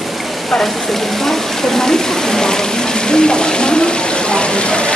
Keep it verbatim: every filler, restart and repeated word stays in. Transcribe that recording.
Para su seguridad, permanezca sentado y mantenga las manos, brazos.